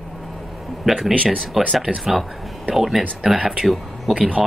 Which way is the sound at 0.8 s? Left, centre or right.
Centre.